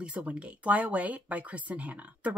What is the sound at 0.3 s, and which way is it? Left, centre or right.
Speech, right.